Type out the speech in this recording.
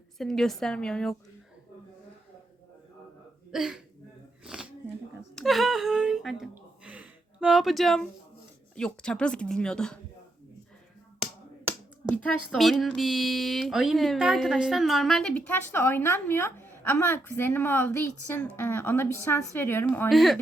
Seni göstermiyorum, yok. Hadi. Ne yapacağım? Yok, çapraz gidilmiyordu. Bir taşla oyun Bitti. Oyun bitti arkadaşlar. Normalde bir taşla oynanmıyor. Ama kuzenim olduğu için ona bir şans veriyorum. Oynayabilir.